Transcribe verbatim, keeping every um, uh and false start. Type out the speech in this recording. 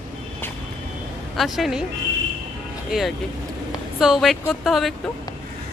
আসেনি, এই আর কি। সো ওয়েট করতে হবে একটু।